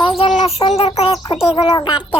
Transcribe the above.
এই জন্য সুন্দর করে খুঁটিগুলো গাড়তে।